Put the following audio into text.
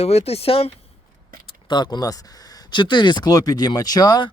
Дивитися. Так, у нас 4 склопідіймача.